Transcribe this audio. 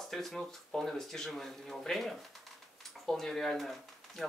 30 минут вполне достижимое для него время, вполне реальное. Я